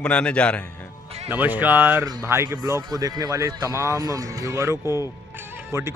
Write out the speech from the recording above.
बनाने जा रहे हैं। नमस्कार, भाई के ब्लॉग को देखने वाले तमाम व्यूअरों को कोटि।